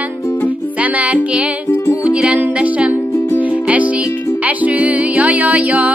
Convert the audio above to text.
Szemerkélt úgy rendesen, esik eső, jaj, jaj, jaj.